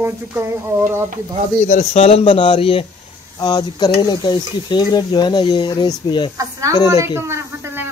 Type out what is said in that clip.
पहुंच चुका हूं और आपकी भाभी इधर सालन बना रही है आज करेले का। इसकी फेवरेट जो है ना ये रेसिपी है करेले की।